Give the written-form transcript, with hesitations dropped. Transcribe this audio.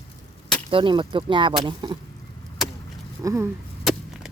ตัวนี้มักจุกยาบ่นี่